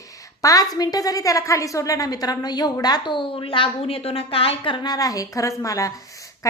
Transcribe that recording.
5 मिनटं जरी त्याला खाली सोडलं ना मित्रांनो, एवढा तो लागून येतो ना, काय करणार आहे खरंच मला.